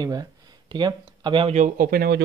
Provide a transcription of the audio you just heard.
हुआ है, ठीक है। अब यहाँ जो ओपन है वो जो।